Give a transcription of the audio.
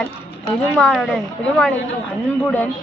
பெருமாளுக்கு அன்புடன்.